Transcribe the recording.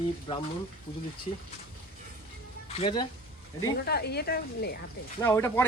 ব্রাহ্মণ পুজো দিচ্ছি, ঠিক আছে? রেডি? ইয়েটা নে হাতে। না, ওইটা পরে।